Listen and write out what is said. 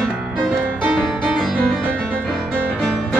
(no speech)